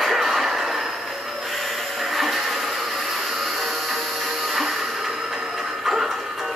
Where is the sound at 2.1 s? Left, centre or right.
Centre.